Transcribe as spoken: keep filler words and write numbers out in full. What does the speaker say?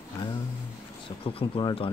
아유, 진짜 부품 분할도 안.